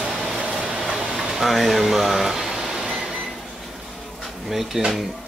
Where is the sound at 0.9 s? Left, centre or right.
Right.